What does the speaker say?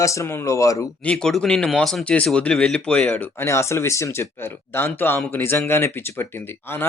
వృద్ధాశ్రమంలో వారు నీ కొడుకు నిన్ను మోసం చేసి వదిలి వెళ్లిపోయాడు అని అసలు విషయం చెప్పారు. దాంతో ఆమెకు నిజంగానే పిచ్చి పట్టింది. ఆనాటి.